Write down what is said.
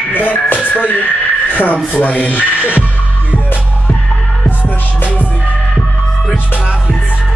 Back spraying. I'm playing. Yeah. Special music, rich pockets.